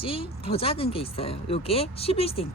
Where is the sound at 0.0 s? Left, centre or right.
Centre.